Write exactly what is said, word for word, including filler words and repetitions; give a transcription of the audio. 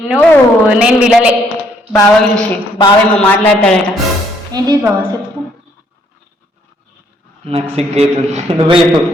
నువ్వు నేను విలలే, బావ పిలిచి బావ ఏమో మాట్లాడతాడట. ఏంటి బావా, చెప్పు. నాకు సిగ్గు అవుతుంది, నువ్వే చెప్పు.